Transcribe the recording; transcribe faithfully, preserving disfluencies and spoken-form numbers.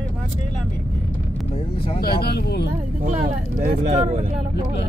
பார்க்கலாம் இருக்கு. இந்த இருந்து இதுக்குள்ளால போகலாம். இதுக்குள்ளால போகலாம்.